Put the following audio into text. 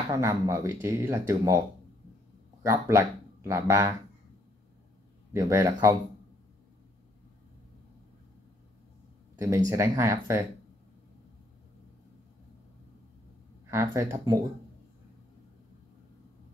Nó nằm ở vị trí là -1, góc lệch là 3, điểm về là 0. Thì mình sẽ đánh hai áp phê, hai áp phê thấp mũi.